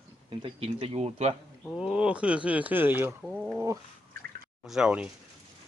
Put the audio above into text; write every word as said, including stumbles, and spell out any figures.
เป็นตะกินตะอยู่ตัว โอ้คือคือคืออยู่โอ้ มื้อเช้านี่